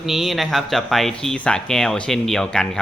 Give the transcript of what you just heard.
นี้นะครับจะไปที่สระแก้วเช่นเดียวกันครับ